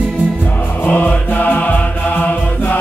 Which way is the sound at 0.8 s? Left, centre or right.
Left.